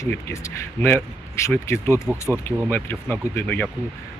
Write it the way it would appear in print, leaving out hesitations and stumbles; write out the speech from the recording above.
Швидкість, не швидкість до 200 км на годину, як у